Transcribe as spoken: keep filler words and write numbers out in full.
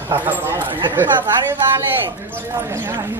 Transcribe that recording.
ဘာတွေပါလဲ။